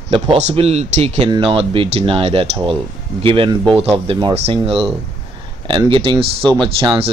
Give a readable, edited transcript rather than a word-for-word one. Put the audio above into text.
The possibility cannot be denied at all, given both of them are single and getting so much chances.